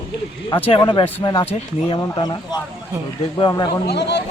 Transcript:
আছে, এখনও ব্যাটসম্যান আছে, নেই এমনটা না। তো দেখবো আমরা এখন।